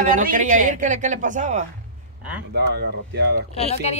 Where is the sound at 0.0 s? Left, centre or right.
Right.